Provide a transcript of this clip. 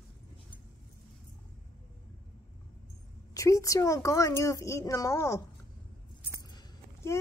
Treats are all gone. You've eaten them all.